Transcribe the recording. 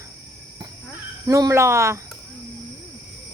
หนุ่มรอ